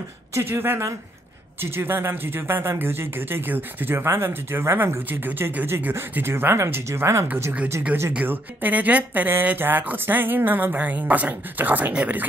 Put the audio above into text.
Choo choo vam vam. Choo choo vam vam, choo choo vam vam, goo goo goo goo. Choo choo vam vam, choo choo vam vam, goo goo goo goo goo. Choo choo vam vam, choo choo vam vam, goo goo goo goo goo. Jack stain on my brain.